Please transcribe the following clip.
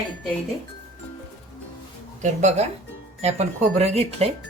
साहित्य आहे ते. तर बघा, हे आपण खोबरं घेतलंय.